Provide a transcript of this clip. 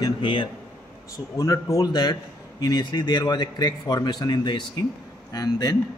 Here. So owner told that initially there was a crack formation in the skin and then